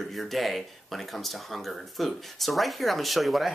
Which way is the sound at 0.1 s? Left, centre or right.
Centre.